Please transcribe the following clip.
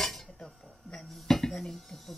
Ito po, ganito po.